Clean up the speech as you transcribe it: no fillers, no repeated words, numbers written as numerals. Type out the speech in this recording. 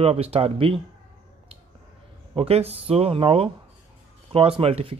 Of star B. Okay, so now cross multiplication.